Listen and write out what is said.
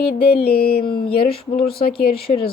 Gidelim. Yarış bulursak yarışırız.